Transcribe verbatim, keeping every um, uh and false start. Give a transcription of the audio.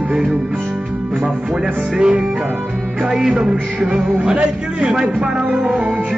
Deus, uma folha seca caída no chão. Olha aí que lindo! Vai para onde?